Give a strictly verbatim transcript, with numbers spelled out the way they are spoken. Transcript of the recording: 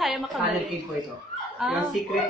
Kaya makabalik. Tunnel cave po ito. Ah. Yung secret.